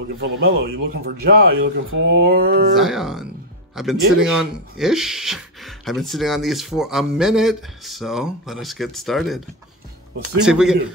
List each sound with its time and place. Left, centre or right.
0.2 s speech: right
1.5 s speech: right
2.2 s speech: right
2.7 s speech: centre
10.4 s speech: centre